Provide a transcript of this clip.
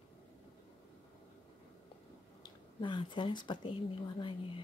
Nah, hasilnya seperti ini warnanya.